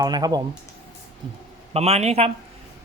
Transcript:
นะครับผม ประมาณนี้ครับ